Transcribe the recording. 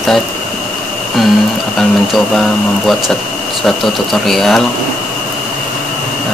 Kita akan mencoba membuat suatu tutorial.